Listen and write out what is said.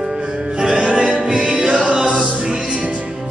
Let it be a sweet,